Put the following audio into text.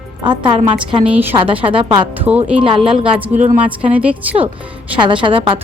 আর তার মাঝখানে এই সাদা সাদা পাথর, এই লাল লাল গাছগুলোর মাঝখানে দেখছো সাদা সাদা পাথর।